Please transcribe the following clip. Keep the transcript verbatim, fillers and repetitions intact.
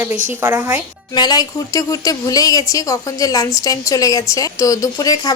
বেশি করা হয়। মেলায় ঘুরতে ঘুরতে ভুলেই গেছি কখন যে লাঞ্চ টাইম চলে গেছে। তো দুপুরের খাবার।